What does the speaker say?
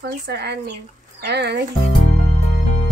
Sponsor ani. Ah.